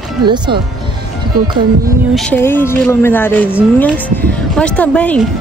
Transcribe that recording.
Olha só, fica um caminho cheio de lumináriazinhas, mas também